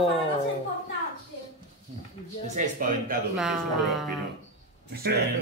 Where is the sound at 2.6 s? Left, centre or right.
Right.